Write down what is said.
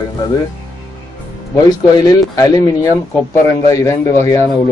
Voice கோயிலில் aluminium, copper என்ற இரண்டு வகையான.